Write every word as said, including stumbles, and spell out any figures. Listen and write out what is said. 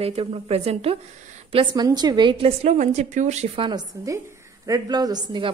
అయితే మనకు present plus మంచి వెయిట్లెస్లో మంచి ప్యూర్ షిఫాన్ వస్తుంది. రెడ్ బ్లౌజ్ వస్తుంది.